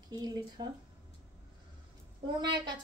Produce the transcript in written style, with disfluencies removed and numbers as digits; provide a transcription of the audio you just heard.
কি লেখা, ওড়নায় কাজ।